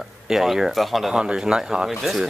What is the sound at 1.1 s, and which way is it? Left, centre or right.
Speech, centre.